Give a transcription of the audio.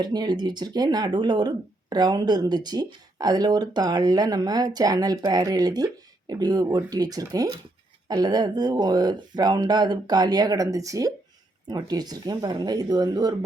எழுதி வச்சுருக்கேன். நடுவில் ஒரு ரவுண்டு இருந்துச்சு. அதில் ஒரு தாளில் நம்ம சேனல் பேர் எழுதி இப்படி ஒட்டி வச்சுருக்கேன். அல்லது அது ரவுண்டாக அது காலியாக கிடந்துச்சு, ஒட்டி வச்சுருக்கேன். பாருங்கள், இது வந்து ஒரு.